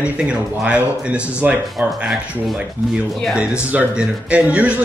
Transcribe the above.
Anything in a while, and this is like our actual like meal of the day. This is our dinner. And usually